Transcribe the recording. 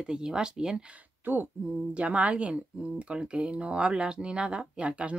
Te llevas bien. Tú llama a alguien con el que no hablas ni nada y al que has